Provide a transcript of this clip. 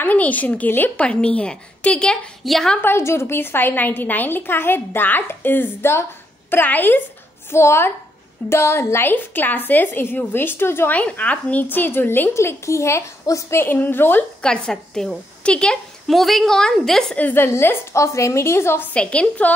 Examination के लिए पढ़नी है, ठीक है। यहाँ पर जो ₹599 लिखा है that is the price for the live classes. If you wish to join, आप नीचे जो लिंक लिखी है उस पर इनरोल कर सकते हो, ठीक है। Moving on, this is the list of remedies of second.